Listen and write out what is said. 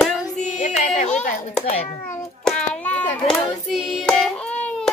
यता यता उता उता हेर्नु।